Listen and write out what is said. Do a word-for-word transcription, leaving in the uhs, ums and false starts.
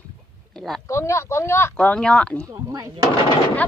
นี่ล่ะ กองเงาะกองเงาะ กองเงาะนี่ กองใหม่